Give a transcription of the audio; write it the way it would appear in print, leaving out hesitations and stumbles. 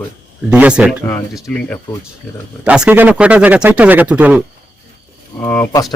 DA set. Distilling approach এটা। তো আজকে এখানে কয়টা জায়গা? চারটা জায়গা টোটাল? পাঁচটা।